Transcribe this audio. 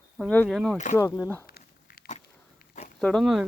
ಹಾಗಾಗಿ ಏನೂ ಇಶ್ಯೂ ಆಗಲಿಲ್ಲ. ಸಡನ್.